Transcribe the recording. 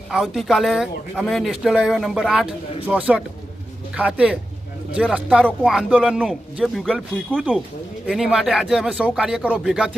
આવતીકાલે અમે national highway number 864 ખાતે જે રસ્તા રોકો આંદોલનનું જે બ્યુગલ ફૂંક્યું હતું, એની માટે આજે અમે સૌ કાર્યકરો ભેગા થયા.